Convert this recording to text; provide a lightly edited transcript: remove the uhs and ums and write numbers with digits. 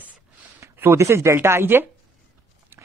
So this is delta ij.